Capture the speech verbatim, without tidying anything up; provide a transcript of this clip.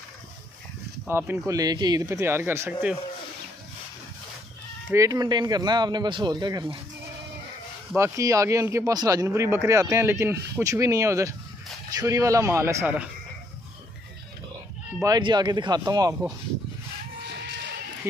आप इनको लेके ईद पे तैयार कर सकते हो। वेट मेंटेन करना है आपने बस, और क्या करना है। बाकी आगे उनके पास राजनपुरी बकरे आते हैं, लेकिन कुछ भी नहीं है उधर, छुरी वाला माल है सारा। बाहर जाके दिखाता हूँ आपको।